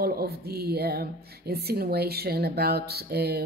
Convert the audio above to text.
All of the insinuation about